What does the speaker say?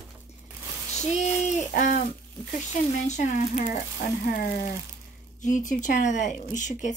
She, Christian mentioned on her YouTube channel that we should get